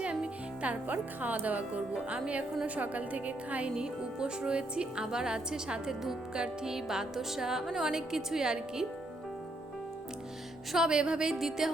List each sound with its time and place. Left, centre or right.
0.0 s a woman's voice: right
3.8 s speech: right
5.9 s music: centre
10.8 s speech: centre
11.3 s music: centre